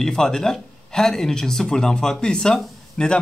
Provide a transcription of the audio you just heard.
İfadeler her n için sıfırdan farklıysa neden?